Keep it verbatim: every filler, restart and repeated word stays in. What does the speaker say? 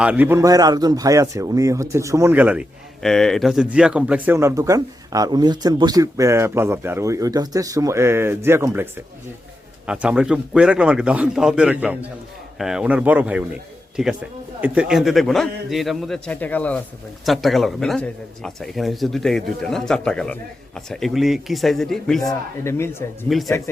আর রিপন ভাইয়ের আরেকজন ভাই আছে, উনি হচ্ছে সুমন গ্যালারি, এটা হচ্ছে জিয়া কমপ্লেক্সে ওনার দোকান, আর উনি হচ্ছেন বশির প্লাজাতে, আর ওই ওইটা হচ্ছে জিয়া কমপ্লেক্সে। আচ্ছা, আমরা একটু কয়ে রাখলাম আর কি, দাও দাও দিয়ে রাখলাম। হ্যাঁ, ওনার বড় ভাই উনি। ঠিক আছে, এখান থেকে দেখবো না? জি, এটার মধ্যে চারটা কালার আছে ভাই। চারটা কালার হবে না? আচ্ছা, এখানে হচ্ছে দুইটা, এই দুইটা না, চারটা কালার। আচ্ছা, এগুলি কি সাইজ? এটি মিল? এটা মিল সাইজ। মিল সাইজ।